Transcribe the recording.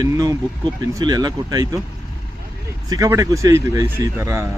Pen, book, pencil ಎಲ್ಲ ಕೊಟ್ಟಾಯಿತು. ಸಿಕ್ಕಾಪಟ್ಟೆ ಖುಷಿ ಆಯಿತು ಗೈಸ್ ಈ ಥರ.